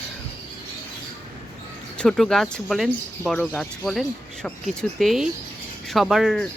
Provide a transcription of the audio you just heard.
ছোট গাছ বলেন, বড় গাছ বলেন, সব কিছুতেই সবার।